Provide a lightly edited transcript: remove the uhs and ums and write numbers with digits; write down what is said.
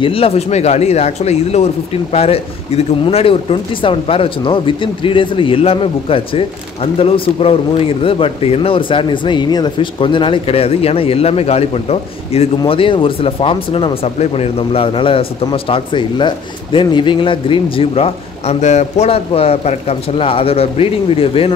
எல்லா ஃபிஷ்ஷுமே காலி. இது ஆக்சுவலாக இதில் ஒரு 15 பேர், இதுக்கு முன்னாடி ஒரு 27 பேர் வச்சிருந்தோம். வித்தின் 3 டேஸில் எல்லாமே புக் ஆச்சு. அந்தளவு சூப்பராக ஒரு மூவிங் இருந்தது. பட் என்ன ஒரு சேட் நியூஸ்னால் இனி அந்த ஃபிஷ் கொஞ்ச நாளைக்கு கிடையாது. ஏன்னா எல்லாமே காலி பண்ணிட்டோம். இதுக்கு முதலே ஒரு சில ஃபார்ம்ஸ்லாம் நம்ம சப்ளை பண்ணியிருந்தோம்ல, அதனால சுத்தமாக ஸ்டாக்ஸே இல்லை. தென் இவங்களாம் க்ரீன் ஜீப்ரா, அந்த போலார் பேரட் காமிச்சன்ல அதோட ப்ரீடிங் வீடியோ வேணும்.